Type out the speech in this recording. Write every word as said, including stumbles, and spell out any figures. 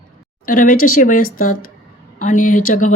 रव्याच्या शेवई असतात आणि ह्याच्या गव्हा.